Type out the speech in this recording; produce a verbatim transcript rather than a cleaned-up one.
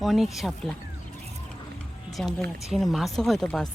অনেক শাপলা। যে আমরা যাচ্ছি, এখানে মাছও হয়তো বাস।